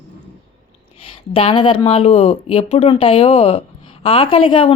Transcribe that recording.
దాన ధర్మాలు ఎప్పుడుంటాయో ఆకలిగా.